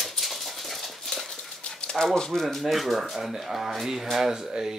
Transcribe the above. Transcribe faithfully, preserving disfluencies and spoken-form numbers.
I was with a neighbor and uh, he has a.